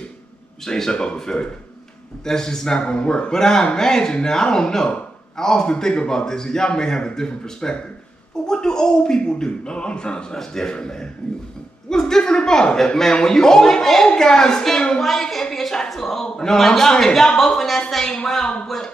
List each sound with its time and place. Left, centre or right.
0.7 s speech: centre
2.8 s speech: left